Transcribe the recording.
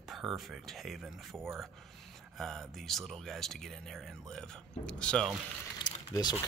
Perfect haven for these little guys to get in there and live. So this will